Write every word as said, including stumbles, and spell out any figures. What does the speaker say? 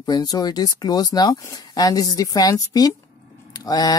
So it is closed now, and this is the fan speed.